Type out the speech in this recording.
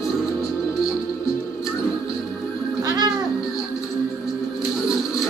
Ah!